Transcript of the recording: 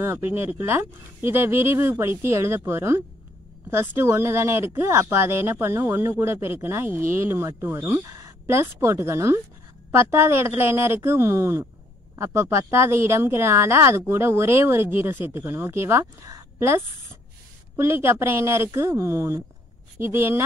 அப்படின்னு இருக்குல்ல, இதை விரிவுபடுத்தி எழுத போகிறோம். ஃபஸ்ட்டு 1 தானே இருக்குது. அப்போ அதை என்ன பண்ணும், 1 கூட பெருக்குனா 7 மட்டும் வரும். ப்ளஸ் போட்டுக்கணும். பத்தாவது இடத்துல என்ன இருக்குது, 3. அப்போ பத்தாவது இடம்ங்கிறனால அது கூட ஒரே ஒரு 0 சேர்த்துக்கணும். ஓகேவா? ப்ளஸ் புள்ளிக்கு அப்புறம் என்ன இருக்குது, 3. இது என்ன?